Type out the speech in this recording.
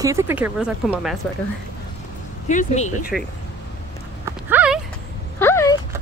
Can you take the camera so I can put my mask back on? Here's me. The tree. Hi. Hi.